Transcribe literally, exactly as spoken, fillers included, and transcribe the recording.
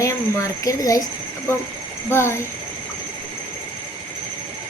ചെയ്യാൻ മറക്കരുത് ഗൈസ്. അപ്പം ബൈ.